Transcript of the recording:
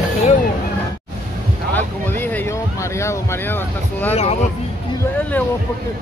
Cabal, como dije yo, mareado, mareado, hasta sudando. Mira, vos, y duele vos, porque.